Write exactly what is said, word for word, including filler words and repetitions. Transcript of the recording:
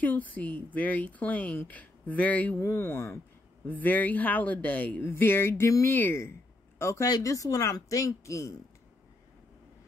Cutesy, very clean, very warm, very holiday, very demure. Okay, this is what I'm thinking.